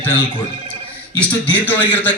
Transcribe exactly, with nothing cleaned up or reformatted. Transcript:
Penal code. ಇಷ್ಟು ದೀರ್ಘವಾಗಿರ್ತಕ್ಕ.